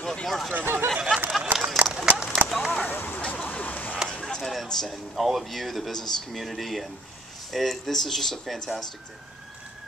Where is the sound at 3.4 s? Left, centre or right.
Left.